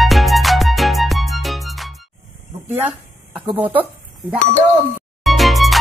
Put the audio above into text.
Bukti ya, aku botot. Idak, Jum.